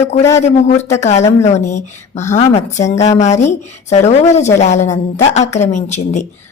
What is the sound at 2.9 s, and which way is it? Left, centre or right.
Speech, centre.